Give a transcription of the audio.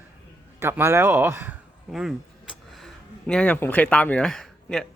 กลับมาแล้วเหรอ เนี่ยผมเคยตามอยู่นะ เนี่ย